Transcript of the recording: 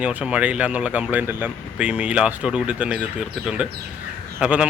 വർഷം മഴയില്ല എന്നുള്ള കംപ്ലൈന്റ് എല്ലാം ഇപ്പോൾ ഈ ലാസ്റ്റോട് കൂടി തന്നെ ഇത് തീർത്തിട്ടുണ്ട്. അപ്പോൾ.